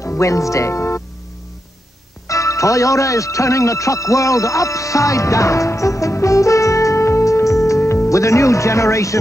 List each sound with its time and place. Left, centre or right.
0.0 s speech: left
2.2 s speech: left